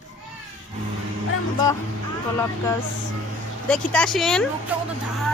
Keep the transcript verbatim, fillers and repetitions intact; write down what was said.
বাহ, গোলাপ গাছ দেখি তাসিন।